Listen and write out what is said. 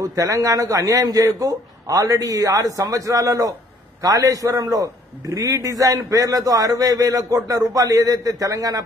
తెలంగాణకు అన్యాయం చేయకు. ఆల్రెడీ ఈ 6 సంవత్సరాలలో కాళేశ్వరంలో రీడిజైన్ పేర్లతో 60,000 కోట్ల రూపాయలు ఏదైతే తెలంగాణ